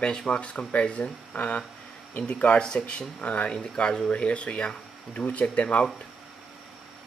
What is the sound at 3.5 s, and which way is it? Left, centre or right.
Speech, left.